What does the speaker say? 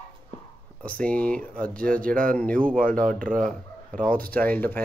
اسیں اج جیہڑا new world order Rothschild.